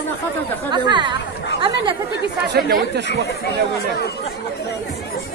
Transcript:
Amana, tagi tesɛa.